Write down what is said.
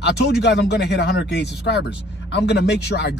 I told you guys I'm gonna hit 100K subscribers. I'm gonna make sure I